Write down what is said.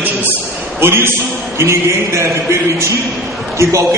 Por isso que ninguém deve permitir que qualquer